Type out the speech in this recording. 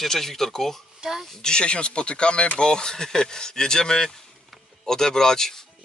Cześć Wiktorku. Cześć. Dzisiaj się spotykamy, bo jedziemy odebrać